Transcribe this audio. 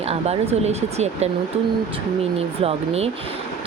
আবারও চলে এসেছি একটা নতুন মিনি ভ্লগ নিয়ে।